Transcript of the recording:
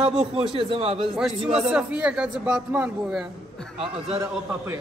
بۆ خۆشیە جەما بەس. وەش چوومە سەفیەک ئەجە باتمان بۆ وێ. ئەجارە ئەو پاپەیە.